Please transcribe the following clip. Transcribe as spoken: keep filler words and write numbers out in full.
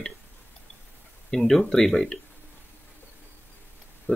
Into three by two.